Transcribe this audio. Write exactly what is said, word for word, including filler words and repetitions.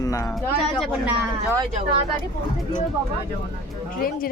জয় জগন্নাথ। জয় জগন্নাথ। তাড়াতাড়ি পৌঁছে দিও বাবা। ট্রেন।